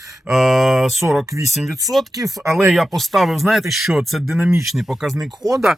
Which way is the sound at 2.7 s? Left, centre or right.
Centre.